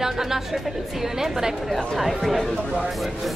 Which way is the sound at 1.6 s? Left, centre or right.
Centre.